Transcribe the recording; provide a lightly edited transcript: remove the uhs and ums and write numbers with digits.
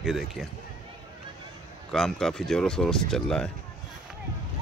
ये देखिए काम काफ़ी ज़ोरों शोरों से चल रहा है।